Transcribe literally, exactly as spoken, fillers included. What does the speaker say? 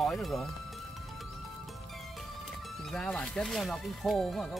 Được rồi. Thực ra bản chất là nó cũng khô mà các.